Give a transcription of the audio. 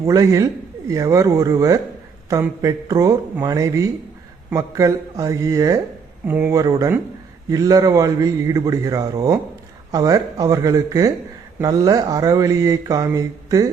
உலகில் எவர் ஒருவர் தம் பெற்றோர், மனைவி, மக்கள் ஆகிய மூவருடன் இல்லற வாழ்வில் ஈடுபடுகிறாரோ அவர் அவர்களுக்கு நல்ல அறவழியை காமித்து.